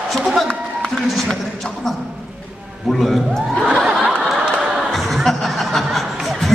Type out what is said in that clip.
조금만 들려주시면 안 되나요? 조금만. 몰라요.